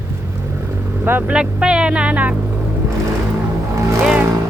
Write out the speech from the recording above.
Ba-vlog pa yan, anak. Yeah.